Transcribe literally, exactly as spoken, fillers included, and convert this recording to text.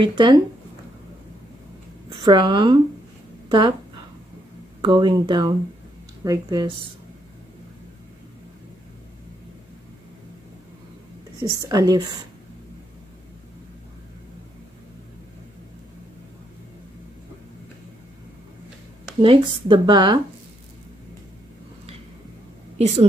Written from top going down like this. This is Alif. Next, the Ba is on